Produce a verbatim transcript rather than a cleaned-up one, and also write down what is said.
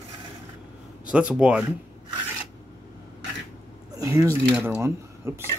So that's one. Here's the other one. Oops.